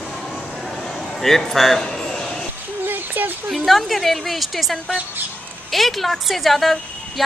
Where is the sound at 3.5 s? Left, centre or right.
Centre.